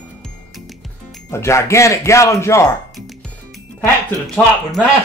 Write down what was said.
A gigantic gallon jar packed to the top with mash.